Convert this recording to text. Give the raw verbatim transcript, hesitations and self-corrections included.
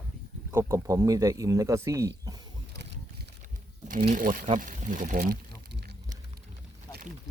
คบกับผมมีแต่อิ่มและก็ซี่ ไม่มีอดครับอยู่กับผม